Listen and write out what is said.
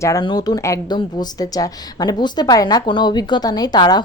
যারা নতুন একদম বুঝতে চায়, মানে বুঝতে পারে না, কোনো অভিজ্ঞতা নেই, তারা।